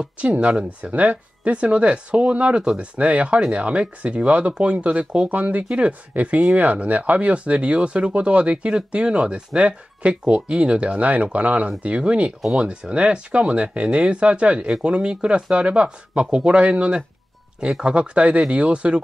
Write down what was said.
っちになるんですよね。ですので、そうなるとですね、やはりね、アメックスリワードポイントで交換できる、フィンウェアのね、アビオスで利用することができるっていうのはですね、結構いいのではないのかな、なんていうふうに思うんですよね。しかもね、燃油サーチャージエコノミークラスであれば、まあ、ここら辺のね、価格帯で利用する